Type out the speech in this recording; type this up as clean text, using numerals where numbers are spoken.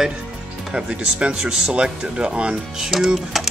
Have the dispenser selected on cube.